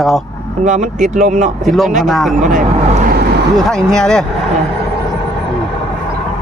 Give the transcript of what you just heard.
เอา เพิ่นว่ามันติดลมเนาะ ติดลม เฮ็ดจั่งใดก็ ขนาด ขึ้นบ่ได้ อยู่ทางอินเฮียเด้ ค่ะ